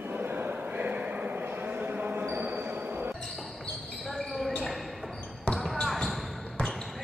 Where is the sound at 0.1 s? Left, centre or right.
Right.